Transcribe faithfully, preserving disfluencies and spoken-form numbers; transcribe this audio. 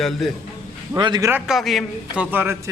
Geldi. Hadi bırak kalkayım. Tuvalet.